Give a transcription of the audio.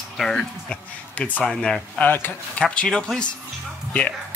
Start. Good sign there. Cappuccino, please? Yeah.